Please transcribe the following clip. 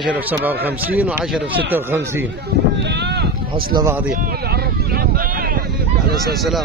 10 ب 57 و10 ب 56، حصلة بعضيها. على السلام.